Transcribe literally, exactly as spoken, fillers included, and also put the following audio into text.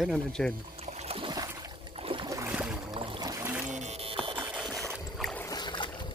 Nó lên trên.